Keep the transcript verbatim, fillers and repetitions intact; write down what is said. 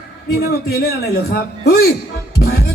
นี่นักดนตรีเล่นอะไรเหรอครับ เฮ้ยแหม